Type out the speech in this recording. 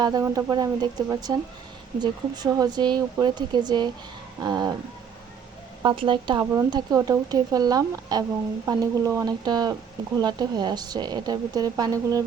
আধা ঘন্টা পরে আমি দেখতে পাচ্ছেন যে খুব সহজেই উপরে থেকে যে পাতলা একটা আবরণ থাকে ওটা উঠিয়ে ফেললাম এবং পানিগুলো অনেকটা ঘোলাটে হয়ে আসছে। এটার ভিতরে পানিগুলোর।